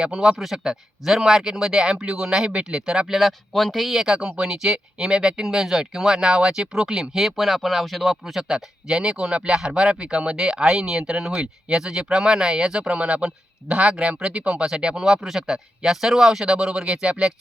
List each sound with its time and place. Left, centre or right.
0.0 s speech: centre